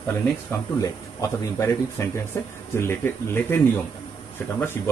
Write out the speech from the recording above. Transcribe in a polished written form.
তাহলে next come to late, অর্থাৎ imperative সেন্টেন্সে যে লেটের নিয়মটা সেটা আমরা শিখবো।